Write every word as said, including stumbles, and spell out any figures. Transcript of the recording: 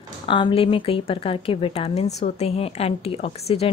आंवले में कई प्रकार के विटामिन्स होते हैं, एंटीऑक्सीडेंट।